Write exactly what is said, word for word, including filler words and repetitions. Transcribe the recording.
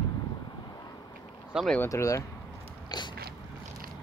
Somebody went through there.